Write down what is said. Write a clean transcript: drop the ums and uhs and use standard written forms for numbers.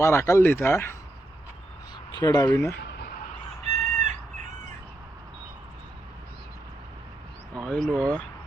પારા કરી લીધા ખેડાવીને. હાલો.